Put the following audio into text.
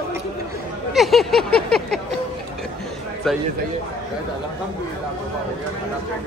सही है सही है। अल्हम्दुलिल्लाह हो गया खाना।